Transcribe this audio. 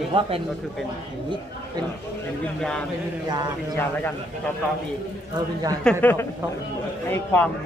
ว่าเป็น ก็คือเป็น ผีเป็น เป็นวิญญาณ เป็นวิญญาณ วิญญาณแล้วกันเพราะๆดี เออวิญญาณใช่เพราะ ให้ความ